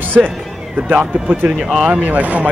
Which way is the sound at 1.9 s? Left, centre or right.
Right.